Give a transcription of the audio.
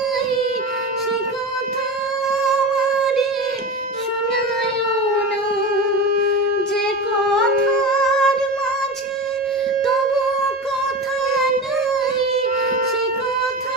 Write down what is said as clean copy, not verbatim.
নাই, সে কথা আমারে শোনায় না। যে কথার মাঝে তবু কথা নাই, সে কথা।